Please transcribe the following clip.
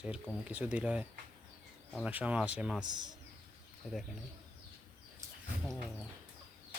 এরকম কিছু দিলে অনেক সময় আসে মাছ। এই দেখেন, ও।